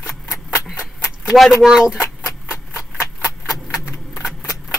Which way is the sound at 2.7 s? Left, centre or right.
Left.